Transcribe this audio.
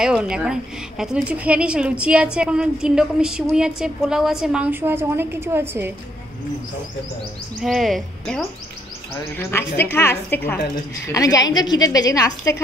এখন এত লুচি খেয়ে নিস, লুচি আছে, এখন তিন রকমের সিমুই আছে, পোলাও আছে, মাংস আছে, অনেক কিছু আছে। হ্যাঁ দেখো, আস্তে খা, আস্তে খা। আমি জানি তোর খিদে পেয়েছে, কিন্তু আস্তে খা।